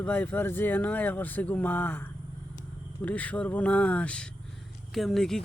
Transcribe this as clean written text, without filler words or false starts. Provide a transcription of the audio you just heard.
Viper যে N আয়া পড়ছে গো মা, ওরে সর্বনাশ, কেমনে কি।